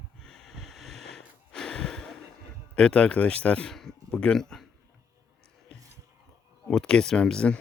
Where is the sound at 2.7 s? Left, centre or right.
Centre.